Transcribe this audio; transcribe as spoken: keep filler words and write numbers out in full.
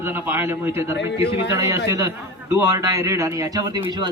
पाहायला मिळते. दरम्यान तिसरी चढाई असेल, do or die red आणि याच्यावरती विश्वास.